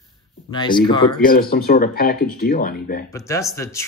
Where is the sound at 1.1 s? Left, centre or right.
Left.